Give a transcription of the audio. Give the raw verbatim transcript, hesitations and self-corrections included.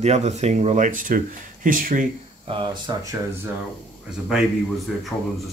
The other thing relates to history, uh, such as uh, as a baby, was there problems?